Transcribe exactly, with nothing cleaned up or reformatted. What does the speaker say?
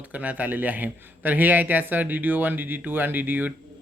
करण्यात आलेली आहे. तर हे आहे त्याचं D D O one, D D two आणि D D O.